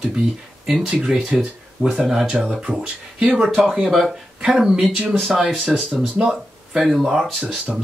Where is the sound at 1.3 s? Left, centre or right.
Right.